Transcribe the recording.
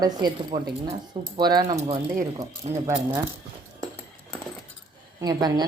சேர்த்து போட்டிங்கன்னா சூப்பராக நமக்கு வந்து இருக்கும். இங்கே பாருங்கள், இங்கே பாருங்கள்.